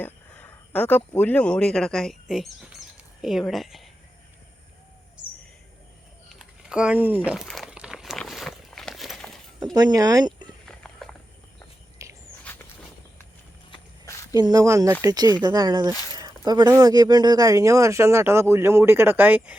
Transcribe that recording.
അതൊക്കെ പുല്ല് മൂടി കിടക്കായി. ദേ ഇവിടെ കണ്ടോ. അപ്പോൾ ഞാൻ ഇന്ന് വന്നിട്ട് ചെയ്തതാണത്. അപ്പോൾ ഇവിടെ നോക്കിയപ്പോൾ ഉണ്ട് കഴിഞ്ഞ വർഷം നട്ടത് പുല്ല് മൂടി കിടക്കായി.